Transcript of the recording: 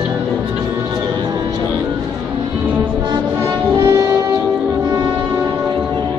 我们就这样一个。